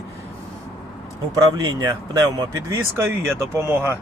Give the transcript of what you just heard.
Управління пневмопідвіскою, є допомога.